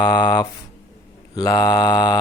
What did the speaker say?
লাম।